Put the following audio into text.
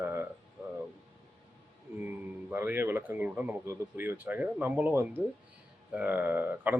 நிறைய விளக்கங்களுடன் நமக்கு வந்து புரிய வச்சாங்க. நம்மளும் வந்து கடந்த.